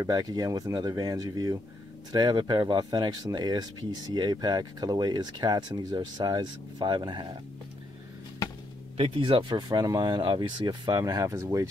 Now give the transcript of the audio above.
Back again with another Vans review. Today I have a pair of Authentics from the ASPCA pack. Colorway is Cats, and these are size 5.5. Picked these up for a friend of mine. Obviously a 5.5 is way